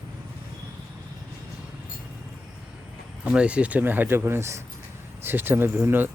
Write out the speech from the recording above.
আমরা এই সিস্টেমে হাইড্রোপনিক্স সিস্টেমে বিভিন্ন।